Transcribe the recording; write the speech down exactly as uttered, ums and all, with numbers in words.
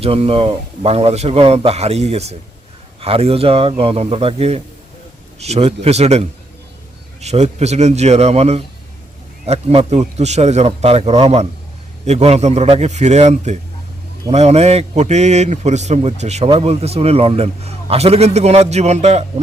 জন্য বাংলাদেশের গণতন্ত্র হারিয়ে গেছে। হারিয়ে যাওয়া গণতন্ত্রটাকে শহীদ প্রেসিডেন্ট শহীদ প্রেসিডেন্ট জিয়াউর রহমানের একমাত্র উত্তরসূরি জনাব তারেক রহমান এই গণতন্ত্রটাকে ফিরে আনতে ওনার অনেক কঠিন পরিশ্রম করছে। সবাই বলতেছে উনি লন্ডন, আসলে কিন্তু ওনার জীবনটা।